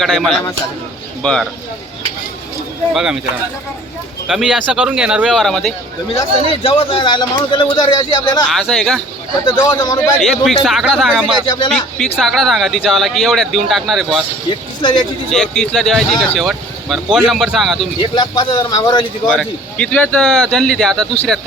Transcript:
टायमाला? बर, बघा मित्रांनो, कमी जास्त करून घेणार व्यवहारामध्ये. कमी जास्त नाही, जवळ राहिला माणूस त्याला उधार द्यायची आपल्याला. असं आहे का? फक्त जवळचा माणूस पाहिजे. दोन एक फिक्स आकडा सांगा मग. पैसे द्यायचे आपल्याला. फिक्स आकडा सांगा तिच्यावाला की एवढ्यात देऊन टाकणार आहे बॉस. 31ला द्यायची ती. 31ला द्यायची का शेवट? बरं, फोन नंबर सांगा तुम्ही. 1,05,000 मागावर आली ती बरं. गव्हाची. कितव्यात जनली ते आता दुसऱ्यात?